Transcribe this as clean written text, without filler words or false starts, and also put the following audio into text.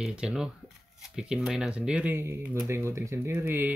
Jenuh bikin mainan sendiri, gunting-gunting sendiri.